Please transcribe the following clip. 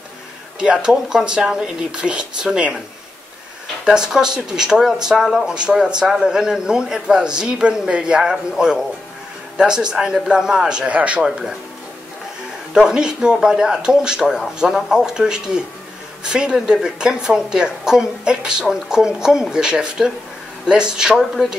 die Atomkonzerne in die Pflicht zu nehmen. Das kostet die Steuerzahler und Steuerzahlerinnen nun etwa 7 Milliarden Euro. Das ist eine Blamage, Herr Schäuble. Doch nicht nur bei der Atomsteuer, sondern auch durch die fehlende Bekämpfung der Cum-Ex- und Cum-Cum-Geschäfte lässt Schäuble die